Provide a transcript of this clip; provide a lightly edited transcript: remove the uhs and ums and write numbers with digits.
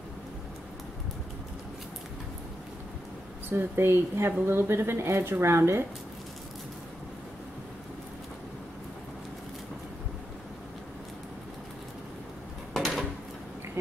so that they have a little bit of an edge around it.